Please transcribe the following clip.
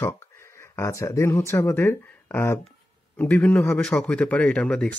শক। আচ্ছা, দেন হচ্ছে আমাদের বিভিন্নভাবে শক হইতে পারে, এটা আমরা দেখছি।